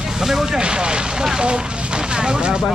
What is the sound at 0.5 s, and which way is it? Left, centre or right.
Speech, right.